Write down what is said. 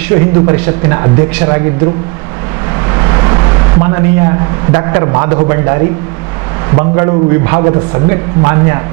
ವಿಶ್ವ ಹಿಂದೂ ಪರಿಷತ್ತಿನ ಅಧ್ಯಕ್ಷರಾಗಿದ್ದರು. ಮಾನನೀಯ ಡಾಕ್ಟರ್ ಮಾಧವ ಭಂಡಾರಿ, ಮಂಗಳೂರು ವಿಭಾಗದ ಮಾನ್ಯ.